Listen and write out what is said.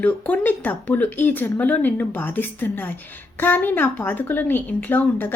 కొన్ని తప్పులు ఈ జన్మలో నిన్ను బాధిస్తున్నాయి. కానీ నా పాదుకలు నీ ఇంట్లో ఉండగా.